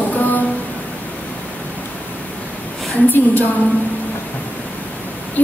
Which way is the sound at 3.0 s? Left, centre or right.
Left.